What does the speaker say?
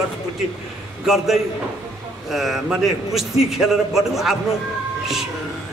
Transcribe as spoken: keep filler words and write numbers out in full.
लटपुटी गर्दै माने कुस्ती खेलेर बरु आफ्नो।